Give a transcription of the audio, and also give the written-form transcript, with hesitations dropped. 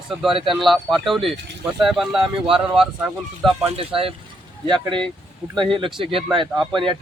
व्हॉट्सअपद्वारे त्यांना पाठवले. पण साहेबांना आम्ही वारंवार सांगून सुद्धा पांडे साहेब याकडे कुठलंही लक्ष घेत नाहीत. आपण या.